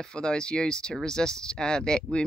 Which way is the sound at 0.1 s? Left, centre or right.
Left.